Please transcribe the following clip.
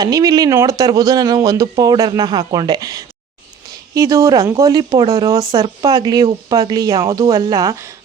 ನೀವಿಲ್ಲಿ ನೋಡ್ತಾ ಇರ್ಬೋದು, ನಾನು ಒಂದು ಪೌಡರ್ನ ಹಾಕ್ಕೊಂಡೆ. ಇದು ರಂಗೋಲಿ ಪೌಡರು, ಸರ್ಪಾಗಲಿ ಉಪ್ಪಾಗಲಿ ಯಾವುದೂ ಅಲ್ಲ.